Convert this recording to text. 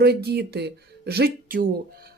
Радіти життю.